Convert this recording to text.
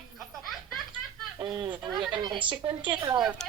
Yan, magsikon kita.